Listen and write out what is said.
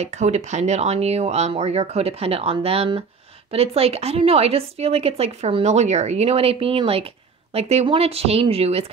Codependent on you, or you're codependent on them. But it's like, I don't know, I just feel like it's like familiar. You know what I mean? Like they want to change you. It's